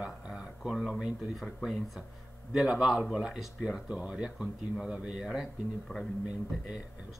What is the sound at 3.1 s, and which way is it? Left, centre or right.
Speech, centre.